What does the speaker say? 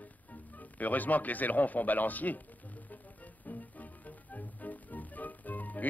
Heureusement que les ailerons font balancier.